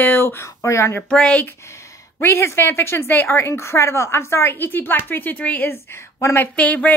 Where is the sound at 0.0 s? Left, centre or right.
Left.